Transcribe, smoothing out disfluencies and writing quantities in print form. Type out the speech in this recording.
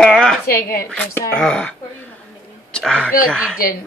Take it, Josiah. I feel like you didn't.